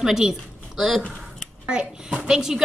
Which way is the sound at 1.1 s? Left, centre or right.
Centre.